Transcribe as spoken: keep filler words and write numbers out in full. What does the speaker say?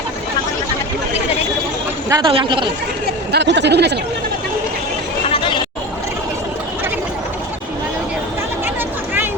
দাঁড়া দাঁড়া, ওই আঙ্কেল কথা দাঁড়া, খুলতাছি, রুবি নাই।